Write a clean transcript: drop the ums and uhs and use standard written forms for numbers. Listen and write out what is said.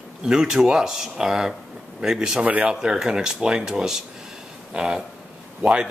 New to us. Maybe somebody out there can explain to us why.